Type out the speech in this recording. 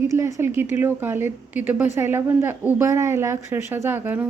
बघितलं असेल किती लोक आले तिथं, बसायला पण उभं राहायला अक्षरशः जागा नव्हती.